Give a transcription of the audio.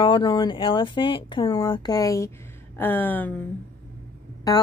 Drawn on elephant, kind of like a